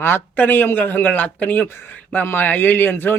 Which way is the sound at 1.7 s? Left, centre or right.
Left.